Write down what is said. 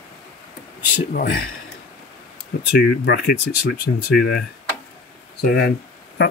Sit right. Got two brackets it slips into there. So then that